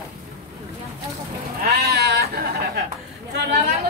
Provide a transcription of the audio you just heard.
Ah, saudara.